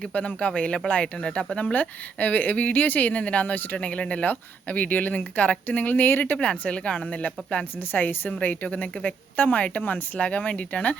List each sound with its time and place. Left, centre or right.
0.1 s speech: left
3.8 s speech: left
6.4 s speech: left